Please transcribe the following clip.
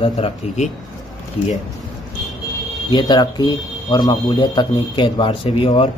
तरक्की की है। ये तरक्की और मकबूलियत तकनीक के एतबार से भी और।